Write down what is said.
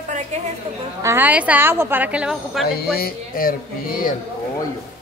¿Para qué es esto, pues? Ajá, esa agua, ¿para qué la vas a ocupar después? Ahí herví el pollo.